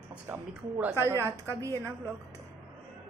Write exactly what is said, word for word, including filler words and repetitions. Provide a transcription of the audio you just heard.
काम भी थोड़ा कल रात का भी है ना व्लॉग तो।